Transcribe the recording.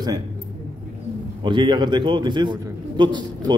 हैं। और ये अगर देखो, this is tooth.